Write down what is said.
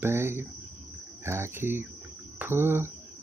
Babe, I keep